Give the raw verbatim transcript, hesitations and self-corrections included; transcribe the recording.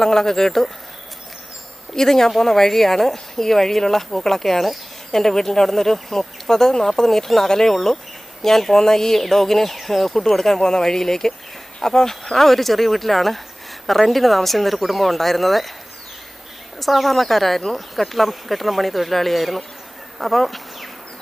ങ്ങളൊക്കെ കേട്ടു. ഇത് ഞാൻ പോകുന്ന വഴിയാണ്. ഈ വഴിയിലുള്ള പൂക്കളൊക്കെയാണ്. എന്റെ വീടിന്റെ അവിടെ നിന്നൊരു മുപ്പത് നാൽപ്പത് മീറ്ററിന് അകലേ ഉള്ളൂ ഞാൻ പോകുന്ന ഈ ഡോഗിന് ഫുഡ് കൊടുക്കാൻ പോകുന്ന വഴിയിലേക്ക്. അപ്പോൾ ആ ഒരു ചെറിയ വീട്ടിലാണ് റെൻറ്റിന് താമസിക്കുന്നൊരു കുടുംബം ഉണ്ടായിരുന്നത്. സാധാരണക്കാരായിരുന്നു, കെട്ടിടം കെട്ടിടം പണി തൊഴിലാളിയായിരുന്നു. അപ്പോൾ.